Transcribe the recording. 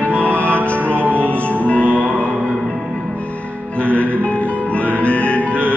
My troubles rhyme. Hey, Lady.